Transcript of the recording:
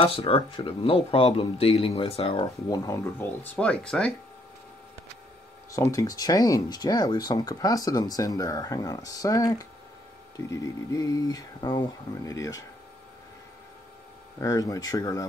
Capacitor should have no problem dealing with our 100 volt spikes, eh? Something's changed. Yeah, we have some capacitance in there. Hang on a sec. D, D, D, D, D. Oh, I'm an idiot. There's my trigger level.